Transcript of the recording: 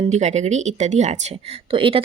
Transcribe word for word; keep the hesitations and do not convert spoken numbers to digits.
Category ইত্যাদি আছে। তো এটা।